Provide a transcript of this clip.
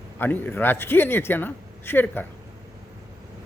आणि राजकीय नेत्यांना शेअर करा.